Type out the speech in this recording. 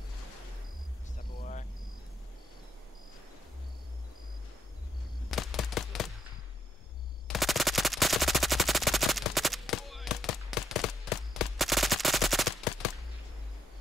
Step away.